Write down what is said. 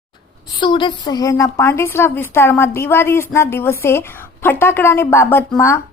સુરત શહેરના પાંડેસરા વિસ્તારમાં દિવાળીના દિવસે ફટાકડાની બાબતમાં.